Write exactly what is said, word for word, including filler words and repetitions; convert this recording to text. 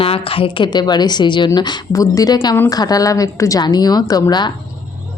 না খায় খেতে পারে সেই জন্য। বুদ্ধিটা কেমন খাটালাম একটু জানিও তোমরা।